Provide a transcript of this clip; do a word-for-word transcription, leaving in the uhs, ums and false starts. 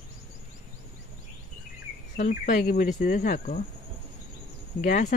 ಸ್ವಲ್ಪ ಹೀಗೆ ಬಿಡಿಸಿದರೆ ಸಾಕು. ಗ್ಯಾಸ್.